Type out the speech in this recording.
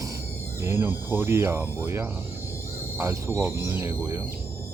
얘는 벌이야 뭐야 알 수가 없는 애고요.